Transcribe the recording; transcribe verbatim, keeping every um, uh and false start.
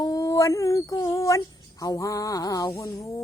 วนกวนเฮาฮาหวนห